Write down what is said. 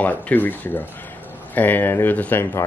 Like 2 weeks ago, and it was the same price.